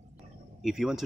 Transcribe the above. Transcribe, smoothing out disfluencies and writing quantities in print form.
If you want to